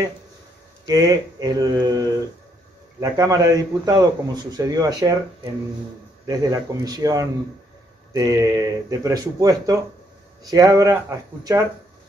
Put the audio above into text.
Que la Cámara de Diputados, como sucedió ayer desde la Comisión de Presupuesto, se abra a escuchar.